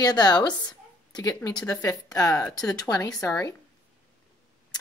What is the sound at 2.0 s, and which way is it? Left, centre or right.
A woman's voice, left.